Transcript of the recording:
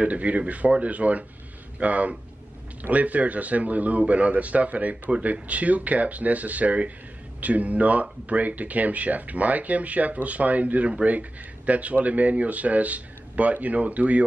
The video before this one, lifters, assembly lube and all that stuff, and I put the two caps necessary to not break the camshaft. My camshaft was fine, didn't break. That's what the manual says, but you know, do your